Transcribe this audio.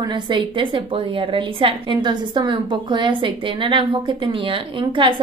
Con aceite se podía realizar. Entonces tomé un poco de aceite de naranjo que tenía en casa.